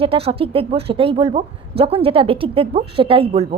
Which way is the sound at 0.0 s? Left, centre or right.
Right.